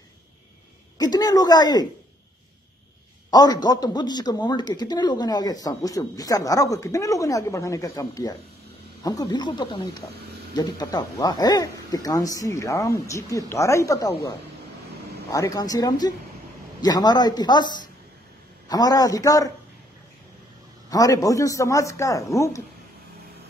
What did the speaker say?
कितने लोग आए और गौतम बुद्ध जी के मूवमेंट के कितने लोगों ने आगे, उस विचारधारा को कितने लोगों ने आगे बढ़ाने का काम किया है, हमको बिल्कुल पता नहीं था। यदि पता हुआ है तो कांशी राम जी के द्वारा ही पता हुआ है। अरे कांशी राम जी, ये हमारा इतिहास, हमारा अधिकार, हमारे बहुजन समाज का रूप।